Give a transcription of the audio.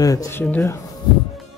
Evet, şimdi.